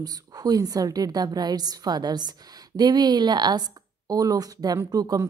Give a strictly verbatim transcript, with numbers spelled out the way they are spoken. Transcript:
Who insulted the bride's fathers. Devi Ahilya asked all of them to come.